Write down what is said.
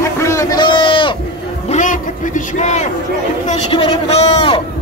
커피를 냅니다. 무료 커피 드시고 힘내시기 바랍니다.